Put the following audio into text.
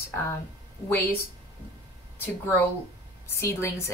ways to grow seedlings.